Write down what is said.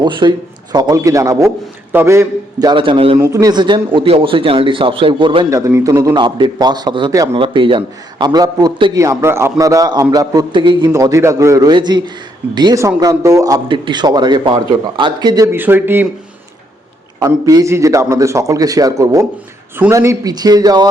অবশ্যই সকলকে জানাবো। তবে যারা চ্যানেলে নতুন এসেছেন, অতি অবশ্যই চ্যানেলটি সাবস্ক্রাইব করবেন, যাতে নিত্য নতুন আপডেট পাওয়ার সাথে সাথে আপনারা পেয়ে যান। আমরা প্রত্যেকেই কিন্তু অধীর আগ্রহে রয়েছি ডিএ সংক্রান্ত আপডেটটি সবার আগে পাওয়ার জন্য। আজকে যে বিষয়টি আমি পেয়েছি, যেটা আপনাদের সকলকে শেয়ার করব, শুনানি পিছিয়ে যাওয়া।